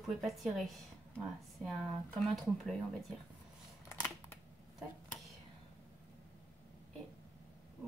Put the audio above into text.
Vous pouvez pas tirer. Voilà, c'est comme un trompe-l'œil, on va dire. Tac. Et